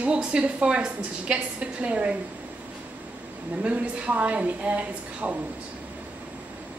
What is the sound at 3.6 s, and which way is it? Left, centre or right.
A woman's voice, centre.